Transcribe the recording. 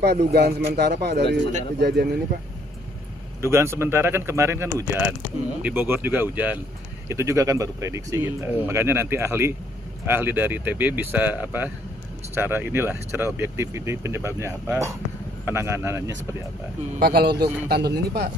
Pak, dugaan sementara Pak dari kejadian ini Pak? Dugaan sementara kan kemarin kan hujan, di Bogor juga hujan. Itu juga kan baru prediksi kita. Makanya nanti ahli dari ITB bisa apa secara inilah, secara objektif ini penyebabnya apa, penanganannya seperti apa. Pak, kalau untuk tandon ini Pak,